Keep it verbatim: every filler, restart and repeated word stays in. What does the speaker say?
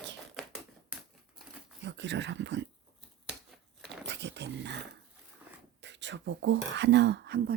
여기를 한번 어떻게 됐나 들춰보고 하나 한번.